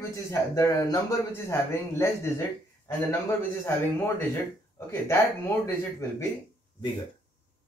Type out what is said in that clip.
Which is the number which is having less digit and the number which is having more digit, okay, that more digit will be bigger.